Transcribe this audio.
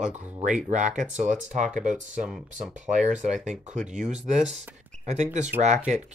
A great racket. So let's talk about some players that I think could use this. I think this racket